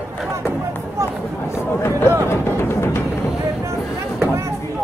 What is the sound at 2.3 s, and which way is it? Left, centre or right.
Music, left.